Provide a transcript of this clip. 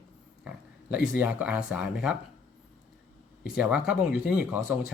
และอิสยาห์ก็อาสาไหมครับ อิสยาห์ว่าข้าพระองค์อยู่ที่นี่ขอทรง